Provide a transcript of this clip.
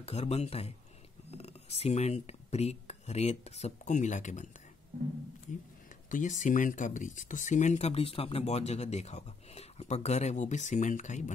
घर बनता है सीमेंट, ब्रिक, रेत सबको मिला के बनता है। तो ये सीमेंट का ब्रिज, तो सीमेंट का ब्रिज तो आपने बहुत जगह देखा होगा। आपका घर है वो भी सीमेंट का ही बना।